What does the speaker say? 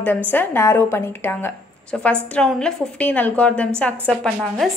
அல்காரிதம்ஸை நேரோ பண்ணிக்கிட்டாங்க. So first ரவுண்டில் 15 அல்காரிதம்ஸை அக்செப்ட் பண்ணாங்க.